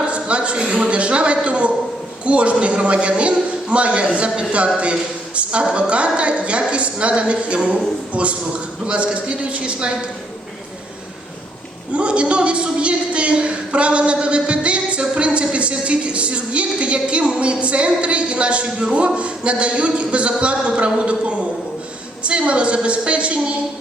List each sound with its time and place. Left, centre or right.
0.0 s a sound: right
0.9 s a man's voice: right
11.9 s a woman's voice: right